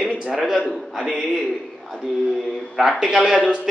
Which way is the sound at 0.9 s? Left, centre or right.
Centre.